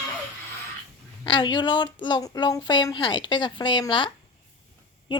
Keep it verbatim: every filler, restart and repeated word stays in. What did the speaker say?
อ้าวยูโรลงลงเฟรมหายไปจากเฟรมละ ยู